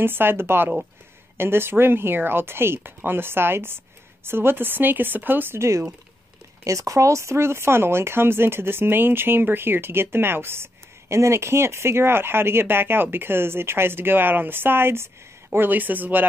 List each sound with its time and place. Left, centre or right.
0.0 s speech: right
5.6 s speech: right
6.6 s speech: right